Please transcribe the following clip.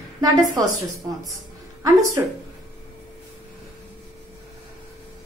That is first response. Understood?